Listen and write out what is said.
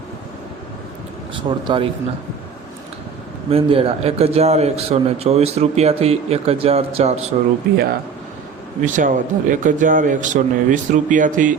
16 તારીખના. મેંદરડા 1124 રૂપિયાથી 1400 રૂપિયા. વિસાવદર 1120 રૂપિયાથી.